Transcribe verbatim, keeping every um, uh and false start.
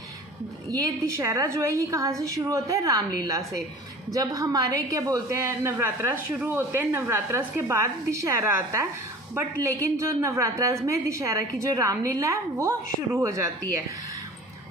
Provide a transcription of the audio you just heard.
ये दशहरा जो है ये कहाँ से शुरू होता है? रामलीला से। जब हमारे क्या बोलते हैं नवरात्रा शुरू होते हैं, नवरात्रा के बाद दशहरा आता है, बट लेकिन जो नवरात्रा में दशहरा की जो रामलीला है वो शुरू हो जाती है।